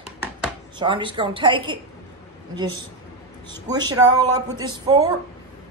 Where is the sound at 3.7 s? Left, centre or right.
Centre.